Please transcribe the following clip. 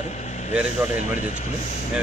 వేరే చోట హెల్మెట్ తెచ్చుకుని మేము.